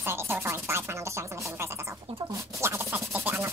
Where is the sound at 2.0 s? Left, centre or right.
Right.